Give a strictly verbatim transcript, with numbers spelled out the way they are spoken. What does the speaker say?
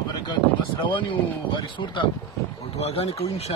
وبرکاته. بس روان یو غار ثور ته او دعاګانې کوو ان شاء.